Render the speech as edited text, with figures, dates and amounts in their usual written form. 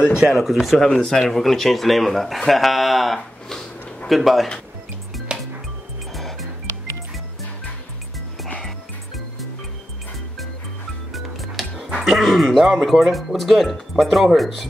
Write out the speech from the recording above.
The channel, because we still haven't decided if we're going to change the name or not. Goodbye. Now I'm recording. What's good? My throat hurts.